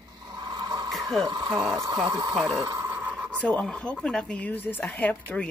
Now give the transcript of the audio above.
Cup Pods coffee product. So I'm hoping I can use this. I have three.